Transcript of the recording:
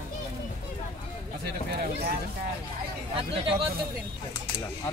আচ্ছা, এটা পেয়ারা আমাদের দিবেন। আর দুইটা কদবেল দেন। আর।